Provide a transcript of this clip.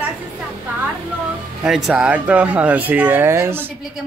Gracias a Carlos. Exacto, así es.